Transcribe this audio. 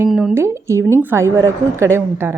నుండి ఈవినింగ్ 5 వరకు ఇక్కడే ఉంటారు.